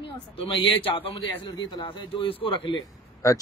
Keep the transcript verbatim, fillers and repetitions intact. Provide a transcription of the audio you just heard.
तो मैं ये चाहता हूँ, मुझे ऐसी लड़की की तलाश है जो इसको रख ले। अच्छा।